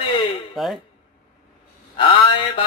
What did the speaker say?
Đấy.